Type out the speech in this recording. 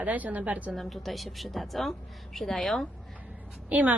One bardzo nam tutaj się przydają. I mam